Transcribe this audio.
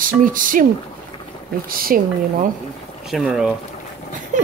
Me chim, you know. Shimmer.